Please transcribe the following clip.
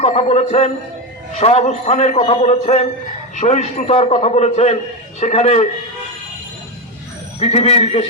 কথা বলেছেন, সহাবস্থানের কথা বলেছেন, সহিষ্ণুতার কথা বলেছেন। সেখানে পৃথিবীর দেশে।